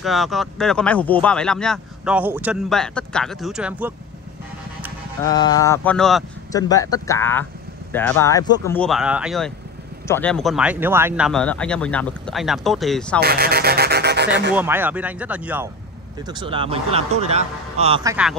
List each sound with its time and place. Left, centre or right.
0.0 s speech: centre
5.2 s speech: centre
6.5 s speech: centre
13.2 s music: right
14.5 s a man's voice: centre